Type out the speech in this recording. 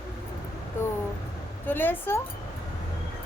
তো চলে এসো।